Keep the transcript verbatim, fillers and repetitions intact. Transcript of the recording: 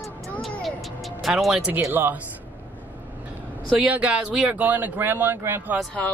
I don't want it to get lost. So yeah, guys, we are going to Grandma and Grandpa's house.